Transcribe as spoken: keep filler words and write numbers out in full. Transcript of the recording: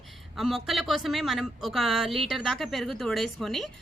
ఆ మొక్కల కోసమే మనం ఒక లీటర్ దాకా పెరుగు తోడేసుకొని.